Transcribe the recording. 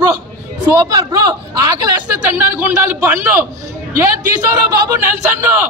Bro super bro, ఆకలేస్తే తినడానికి ఉండాలి బన్ను. ఏం తీసారో బాబు నెల్సన్.